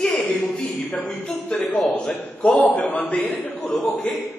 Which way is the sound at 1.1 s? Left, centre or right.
Left.